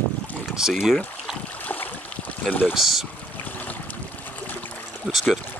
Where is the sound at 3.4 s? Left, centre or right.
Left.